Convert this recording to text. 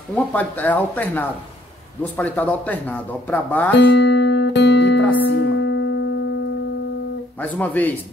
Uma palhetada é alternado, duas palhetadas alternadas, ó, para baixo e para cima. Mais uma vez.